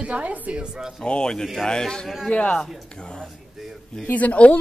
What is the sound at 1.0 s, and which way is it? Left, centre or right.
A man's voice, left.